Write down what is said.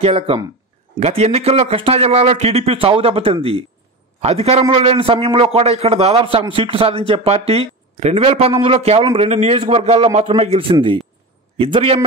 కీలకం. గత ఎన్నికల్లో కృష్ణా జిల్లాలో టీడీపీ చావు దెబ్బతింది. అధికారంలో లేని సమయంలో కూడా ఇక్కడ దాదాపు సగం సీట్లు సాధించే పార్టీ 2019లో కేవలం 2 నియోజకవర్గాల్లో మాత్రమే గెలిచింది. ఇద్దరు